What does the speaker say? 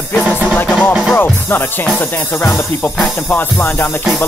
Business suit like I'm all pro. Not a chance to dance around the people packed and paws flying down the cable.